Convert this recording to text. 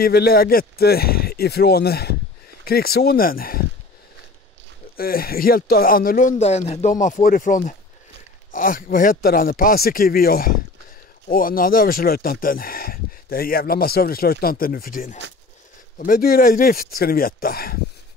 Läget ifrån krigszonen. Helt annorlunda än de man får ifrån, vad heter han, Paasikivi och den andra överstelöjtnanten. Det är en jävla massa överstelöjtnanter nu för tiden. De är dyra i drift, ska ni veta.